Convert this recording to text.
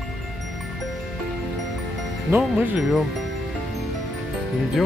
Но мы живем. Идем.